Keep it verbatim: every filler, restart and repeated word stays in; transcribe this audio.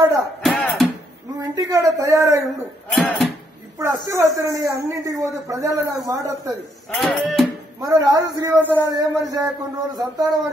నువ్వు ఇంటికాడ తయారై ఉండు. ఇప్పుడు అస్థివస్తుని అన్నింటికి పోతే ప్రజల్లో నాకు మాట వస్తుంది. మన రాజు శ్రీవంతరాజు ఏం మనిషి కొన్ని రోజులు సంతానం.